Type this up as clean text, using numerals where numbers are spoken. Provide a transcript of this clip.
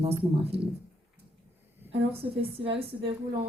У нас нема фільмів. Alors ce festival se déroule en